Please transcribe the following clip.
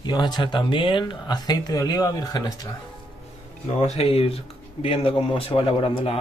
Y vamos a echar también aceite de oliva virgen extra. Vamos a ir viendo cómo se va elaborando la